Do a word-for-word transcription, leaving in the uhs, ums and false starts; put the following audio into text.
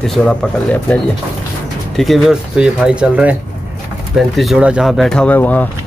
जोड़ा पकड़ ले अपने लिए। ठीक है व्यूअर्स, तो ये भाई चल रहे हैं पैंतीस जोड़ा जहाँ बैठा हुआ है वहाँ।